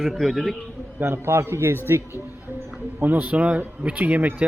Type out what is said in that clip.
Rupi ödedik. Yani parkı gezdik. Ondan sonra bütün yemekler.